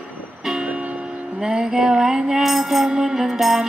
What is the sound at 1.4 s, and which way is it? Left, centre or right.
Music, centre.